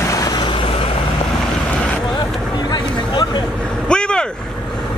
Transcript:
Weaver!